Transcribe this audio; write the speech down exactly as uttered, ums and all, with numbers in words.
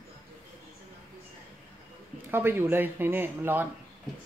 เข้าไปอยู่เลยในนี่มันร้อน